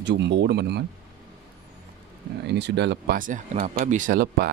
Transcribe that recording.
Jumbo teman-teman. Nah, ini sudah lepas ya. Kenapa bisa lepas?